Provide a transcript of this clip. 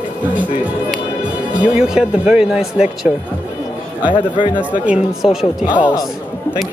See. You had a very nice lecture. I had a very nice lecture in Social Tea House. Thank.